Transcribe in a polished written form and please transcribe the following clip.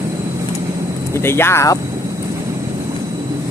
มีแต่หญ้าครับ